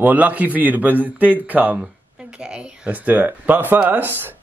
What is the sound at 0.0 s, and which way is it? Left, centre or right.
A man's voice, right.